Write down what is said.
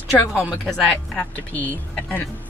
Drove home because I have to pee and